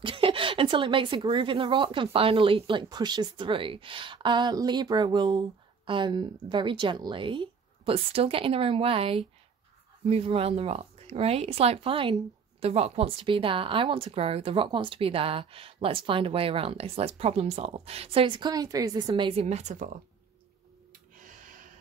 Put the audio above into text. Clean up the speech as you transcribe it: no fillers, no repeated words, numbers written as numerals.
Until it makes a groove in the rock and finally like pushes through. Libra will very gently, but still get in their own way, move around the rock, right? It's like, fine, the rock wants to be there. I want to grow. The rock wants to be there. Let's find a way around this. Let's problem solve. So it's coming through as this amazing metaphor.